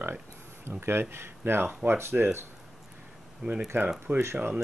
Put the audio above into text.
Right. Okay. Now watch this. I'm going to kind of push on